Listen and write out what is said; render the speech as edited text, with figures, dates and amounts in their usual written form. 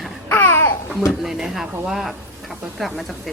มืดเลยนะคะ เพราะว่าขับรถกลับมาจากเซ